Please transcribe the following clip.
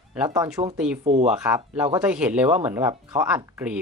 แล้วตอนช่วงตีฟูอะครับเราก็จะเห็นเลยว่าเหมือนแบบเขาอัดกลีบ